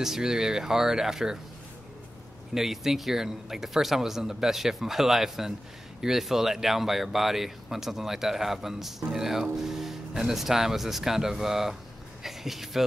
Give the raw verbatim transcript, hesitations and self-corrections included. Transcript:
It's really, really hard after, you know, you think you're in, like the first time I was in the best shape of my life, and you really feel let down by your body when something like that happens, you know. And this time was this kind of, uh, you feel